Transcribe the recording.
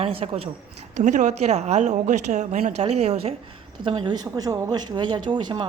જાણી શકો છો. તો મિત્રો, અત્યારે હાલ ઓગસ્ટ મહિનો ચાલી રહ્યો છે, તો તમે જોઈ શકો છો ઓગસ્ટ 2024 એમાં.